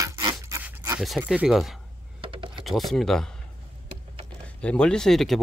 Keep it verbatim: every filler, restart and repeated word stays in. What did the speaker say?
색 대비가 좋습니다. 멀리서 이렇게.